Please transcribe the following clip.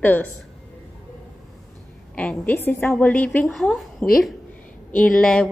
And this is our living hall with 11.